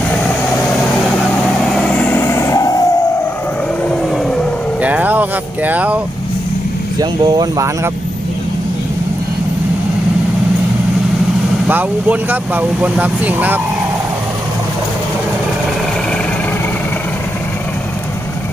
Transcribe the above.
แก้วครับแก้ว เสียงโบหวานๆครับ บ่าวอุบลครับบ่าวอุบลดับซิ่งนะครับ